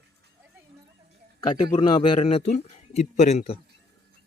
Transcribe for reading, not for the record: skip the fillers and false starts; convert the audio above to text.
काटेपूर्णा अभयारण्यातून इथपर्यंत.